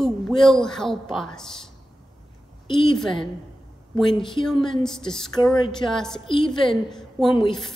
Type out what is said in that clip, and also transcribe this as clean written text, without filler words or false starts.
Who will help us, even when humans discourage us, even when we